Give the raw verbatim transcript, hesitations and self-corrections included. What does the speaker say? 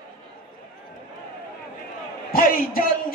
ভাইজান।